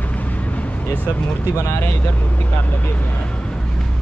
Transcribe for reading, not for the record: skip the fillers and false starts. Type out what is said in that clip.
ये सब मूर्ति बना रहे हैं, इधर मूर्तिकार लगे हुए हैं।